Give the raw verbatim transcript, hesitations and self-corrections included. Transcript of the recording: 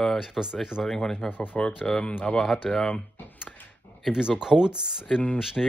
Ich habe das ehrlich gesagt irgendwann nicht mehr verfolgt, ähm, aber hat er irgendwie so Codes in Schnee